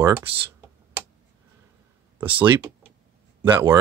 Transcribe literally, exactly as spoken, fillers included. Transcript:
Works. The sleep, that works.